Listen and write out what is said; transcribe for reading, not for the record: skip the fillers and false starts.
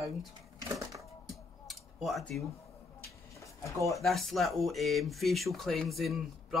What a deal. I got this little facial cleansing brush.